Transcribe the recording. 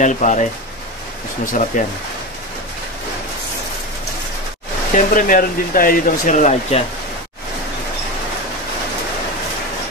Pare. Mas masarap yan. Siyempre, meron din tayo dito ng sriracha.